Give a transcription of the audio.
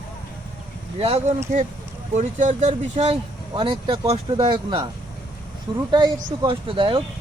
Dragon ক্ষেত পরিচর্যার বিষয় অনেকটা কষ্টদায়ক না, শুরুটাই একটু কষ্টদায়ক।